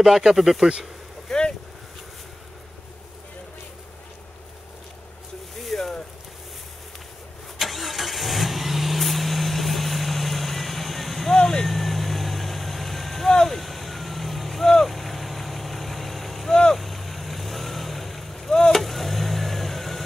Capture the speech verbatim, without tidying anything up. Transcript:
Back up a bit, please. Okay. Tu me dis, euh... Slowly. Slowly. Slow. Slow. Slowly.